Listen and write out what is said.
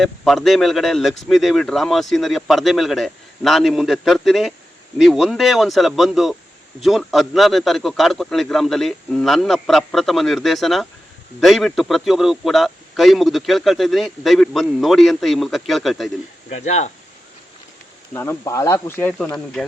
ಪರ್ದೆ ಮೇಲ್ಗಡೆ, ಲಕ್ಷ್ಮೀದೇವಿ ಡ್ರಾಮಾ ಸೀನರಿಯ ಪರ್ದೆ ಮೇಲ್ಗಡೆ ನಾನು ನಿಮ್ಮ ಮುಂದೆ ತರ್ತೀನಿ. ನೀವು ಒಂದೇ ಒಂದ್ಸಲ ಬಂದು ಜೂನ್ 16ನೇ ತಾರೀಕು ಕಾಡುಕೊತ್ತನಹಳ್ಳಿ ಗ್ರಾಮದಲ್ಲಿ ನನ್ನ ಪ್ರಪ್ರಥಮ ನಿರ್ದೇಶನ. ದಯವಿಟ್ಟು ಪ್ರತಿಯೊಬ್ಬರಿಗೂ ಕೂಡ ಕೈ ಮುಗಿದು ಕೇಳ್ಕೊಳ್ತಾ ಇದ್ದೀನಿ, ದಯವಿಟ್ಟು ಬಂದು ನೋಡಿ ಅಂತ ಈ ಮೂಲಕ ಕೇಳ್ಕೊಳ್ತಾ ಇದ್ದೀನಿ. ಗಜ, ನಾನು ಭಾಳ ಖುಷಿ ಆಯ್ತು ನನ್ನ ಗೆಳೆಯ.